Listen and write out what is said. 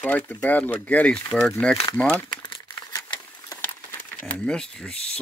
Fight the Battle of Gettysburg next month. And Mr.